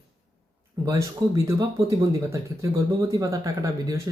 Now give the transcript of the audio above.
বয়স্ক, বিধবা, প্রতিবন্ধী ভাতার ক্ষেত্রে। গর্ভবতী ভাতার টাকাটা ভিডিও।